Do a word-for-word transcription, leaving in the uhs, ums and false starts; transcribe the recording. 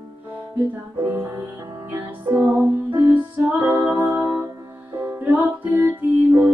Utan vingar som du sa, rakt ut i.